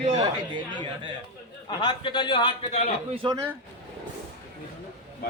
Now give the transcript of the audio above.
હાથ કટા લ્યો, હાથ કટા લો. 2100 ને.